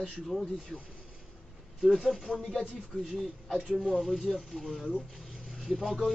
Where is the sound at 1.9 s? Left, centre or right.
Centre.